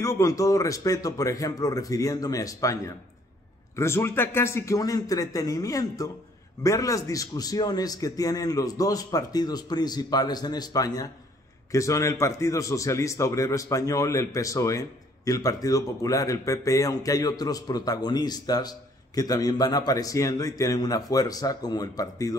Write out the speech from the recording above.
Digo con todo respeto, por ejemplo, refiriéndome a España, resulta casi que un entretenimiento ver las discusiones que tienen los dos partidos principales en España, que son el Partido Socialista Obrero Español, el PSOE, y el Partido Popular, el PP, aunque hay otros protagonistas que también van apareciendo y tienen una fuerza como el Partido